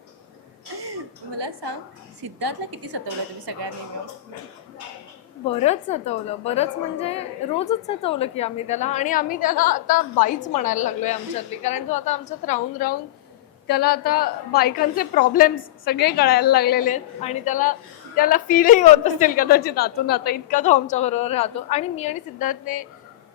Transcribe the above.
मला सांग, सिद्धार्थला किती सतवलं तुम्ही सगळ्यांनी मिळून? बरंच सतवलं, बरंच म्हणजे रोजच सतवलं की आम्ही त्याला. आणि आम्ही त्याला आता बाईच म्हणायला लागलोय आमच्यातली, कारण तो आता आमच्यात राहून राहून त्याला आता बायकांचे प्रॉब्लेम्स सगळे कळायला लागलेले आहेत आणि त्याला त्याला फीलही होत असेल कदाचित आतून आता, इतका तो आमच्याबरोबर राहतो. आणि मी आणि सिद्धार्थने.